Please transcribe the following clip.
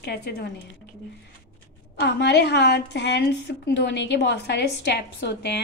कैसे धोने हैं। हमारे हाथ, हैंड्स धोने के बहुत सारे स्टेप्स होते हैं।